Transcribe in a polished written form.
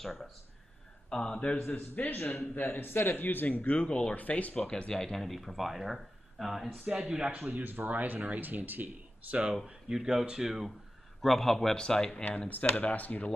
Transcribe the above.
Service. There's this vision that instead of using Google or Facebook as the identity provider, instead you'd actually use Verizon or AT&T. So you'd go to Grubhub website, and instead of asking you to